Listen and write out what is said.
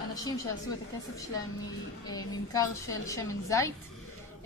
אנשים שעשו את הכסף שלהם מממכר של שמן זית.